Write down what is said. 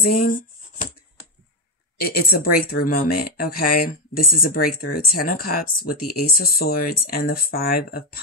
It's a breakthrough moment, okay? This is a breakthrough. Ten of Cups with the Ace of Swords and the Five of